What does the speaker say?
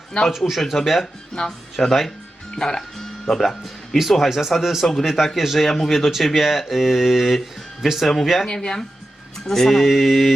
No. Chodź, usiądź sobie. No, Siadaj. Dobra. Dobra. I słuchaj, zasady są gry takie, że ja mówię do ciebie, wiesz, co ja mówię? Nie wiem. Zastanów.